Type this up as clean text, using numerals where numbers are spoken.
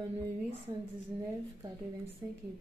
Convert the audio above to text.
Nou 819 85.